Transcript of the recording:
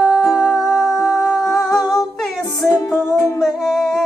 be a simple man.